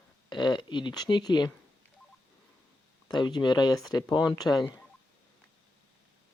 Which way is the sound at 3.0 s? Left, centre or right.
Centre.